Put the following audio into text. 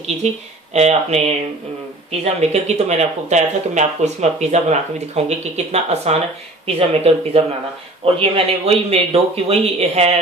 की थी अपने पिज़्ज़ा मेकर की, तो मैंने आपको बताया था कि मैं आपको इसमें पिज़्ज़ा बना के भी दिखाऊंगी कि कितना आसान है pizza maker pizza बनाना। और ये मैंने वही मेरे डो की वही है।